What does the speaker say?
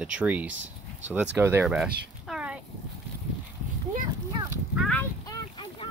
The trees. So let's go there, Bash. All right. No, I am a